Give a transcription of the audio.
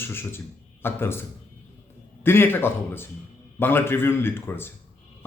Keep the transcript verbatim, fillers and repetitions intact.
সচিব আক্তার হোসেন, তিনি একটা কথা বলেছেন, বাংলা ট্রিবিউন লিড করেছে।